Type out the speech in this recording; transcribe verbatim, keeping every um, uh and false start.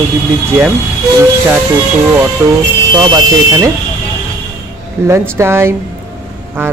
দিল্লির জ্যাম, রিক্সা, টোটো, অটো সব আছে এখানে। Lunch time. আর।